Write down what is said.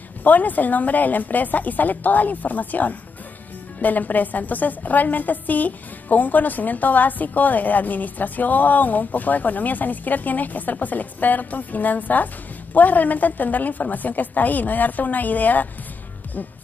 Pones el nombre de la empresa y sale toda la información de la empresa. Entonces, realmente sí, con un conocimiento básico de administración o un poco de economía, o sea, ni siquiera tienes que ser pues el experto en finanzas, puedes realmente entender la información que está ahí, ¿no? Y darte una idea.